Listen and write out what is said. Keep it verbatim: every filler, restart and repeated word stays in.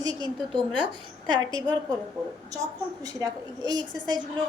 কিন্তু তোমরা থার্টি বার করে করো, যখন খুশি। দেখো, এই এক্সারসাইজগুলো।